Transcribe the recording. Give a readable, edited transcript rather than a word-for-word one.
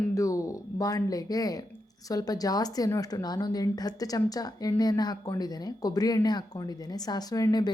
ಒಂದು ಬಾಣಲೆಗೆ ಸ್ವಲ್ಪ ಜಾಸ್ತಿ ಅನ್ನುವಷ್ಟು ನಾನೊಂದು 8-10 ಚಮಚ ಎಣ್ಣೆಯನ್ನು ಹಾಕ್ಕೊಂಡಿದ್ದೇನೆ. ಕೊಬ್ಬರಿ ಎಣ್ಣೆ ಹಾಕ್ಕೊಂಡಿದ್ದೇನೆ. ಸಾಸಿವೆ ಎಣ್ಣೆ.